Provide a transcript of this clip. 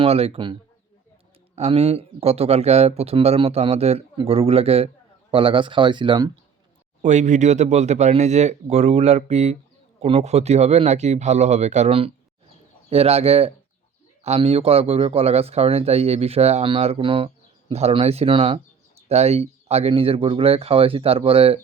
আলাইকুম। আমি গতকালকে প্রথমবারের মতো আমাদের গরুগুলাকে কলা গাছ খাওয়াইছিলাম। ওই ভিডিওতে বলতে পারিনি যে গরুগুলার কি কোনো ক্ষতি হবে নাকি ভালো হবে, কারণ এর আগে আমিও গরুকে কলা গাছ খাওয়াইনি, তাই এ বিষয়ে আমার কোনো ধারণাই ছিল না। তাই আগে নিজের গরুগুলোকে খাওয়াইছি, তারপরে।